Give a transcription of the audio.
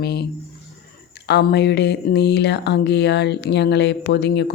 അമ്മയുടെ നീല അങ്കിയാൽ ഞങ്ങളെ പൊതിഞ്ഞു.